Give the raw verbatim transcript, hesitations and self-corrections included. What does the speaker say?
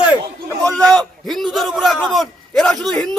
বললো হিন্দুদের উপর আক্রমণ, এরা শুধু হিন্দু।